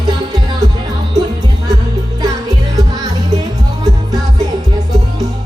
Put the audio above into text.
จำใจน้องน้องคุณเพียงทางจากพี่เรือมาดีเด็กของสาวแสงเสียสม